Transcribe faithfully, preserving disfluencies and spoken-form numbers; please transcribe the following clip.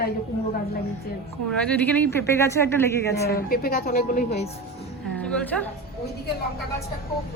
এই যে কুমড়ো গাছ লাগিয়েছে। কুমড়ো গাছ, ওইদিকে নাকি পেঁপে গাছে একটা লেগে গেছে। হ্যাঁ, পেঁপে গাছ অনেকগুলোই হয়েছে। কি বলছো? ওইদিকে লঙ্কা গাছটা খুব।